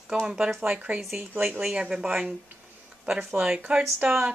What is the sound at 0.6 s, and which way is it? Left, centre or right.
Speech, right.